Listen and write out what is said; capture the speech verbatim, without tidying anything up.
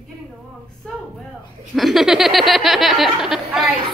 Getting along so well. All right.